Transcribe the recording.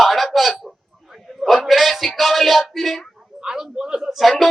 ಹಣಕಾಸು. ಒಂದ್ ಕಡೆ ಸಿಗ್ಗಾವಲ್ಲಿ ಹಾಕ್ತೀರಿ, ಸಂಡೂರು.